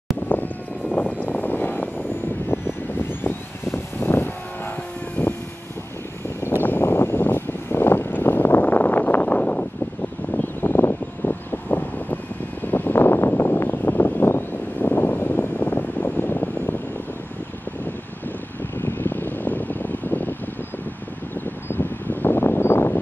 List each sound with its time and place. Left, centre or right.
0.9 s vehicle: left
2.9 s vehicle: left
5.2 s vehicle: left
6.6 s vehicle: left
8.1 s a sound: left
10.3 s vehicle: left
12.6 s a sound: left
13.4 s vehicle: left
18.8 s vehicle: left
21.6 s a sound: left